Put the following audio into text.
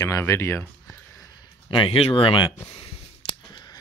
In a video. Alright, here's where I'm at.